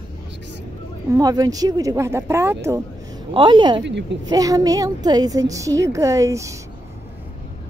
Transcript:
Acho que sim. Um móvel antigo de guardar-prato? Olha, ferramentas antigas.